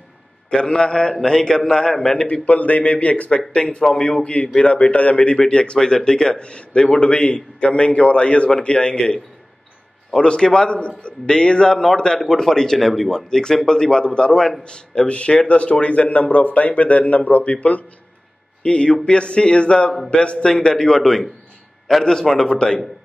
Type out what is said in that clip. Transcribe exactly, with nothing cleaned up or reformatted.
करना है, नहीं करना है। Many people, they may be expecting from you कि मेरा बेटा या मेरी बेटी x Y Z, ठीक है, they would be coming और आई ए एस बन के आएंगे और उसके बाद days are not that good for each and every one. एक सिंपल सी बात बता रहा हूँ and I share the stories n number of time with n number of people कि U P S C is the best thing that you are doing at this point of time.